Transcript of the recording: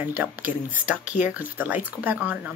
End up getting stuck here because if the lights go back on and I'm